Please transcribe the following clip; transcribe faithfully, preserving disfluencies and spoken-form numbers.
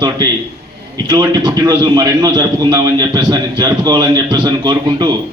తోటి ఇటువంటి పుట్టినరోజులు మరెన్నో జరుపుకుందామని చెప్పేసి అని, జరుపుకోవాలని చెప్పేసి అని కోరుకుంటూ.